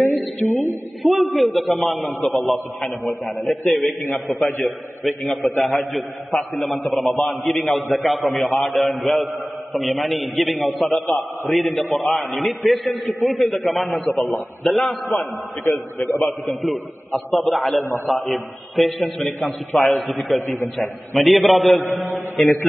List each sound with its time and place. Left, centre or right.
0.0 s a sound: centre
1.0 s a man's voice: centre
16.0 s a man's voice: centre
16.4 s a man's voice: centre